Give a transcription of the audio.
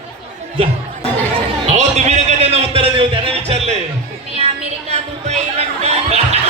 जा. अहो, तुम्ही नका त्यांना उत्तर देऊ, त्यांना विचारलंय. मी अमेरिका, दुबई, लंडन.